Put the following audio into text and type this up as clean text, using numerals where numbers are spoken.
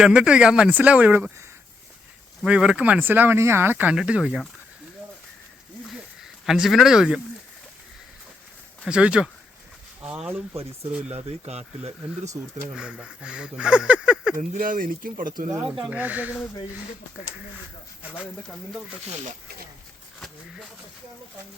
എന്നിട്ട് ചോദിക്കാം, മനസ്സിലാവൂല ഇവിടെ. ഇവർക്ക് മനസ്സിലാവണമെങ്കിൽ ആളെ കണ്ടിട്ട് ചോദിക്കണം. അൻസിഫിനോട് ചോദ്യം ചോദിച്ചോ. ആളും പരിസരവും ഇല്ലാതെ ഈ കാട്ടിലെ എന്റെ ഒരു സുഹൃത്തിനെ കണ്ടേണ്ട അങ്ങോട്ടുണ്ട്. എന്തിനാന്ന് എനിക്കും പടച്ചോനും മനസ്സിലായില്ല. അല്ലാതെ എന്റെ കണ്ണിന്റെ പ്രൊട്ടക്ഷൻ അല്ല.